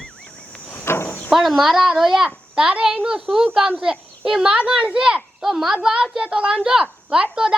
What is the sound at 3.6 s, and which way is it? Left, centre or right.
A child's voice, centre.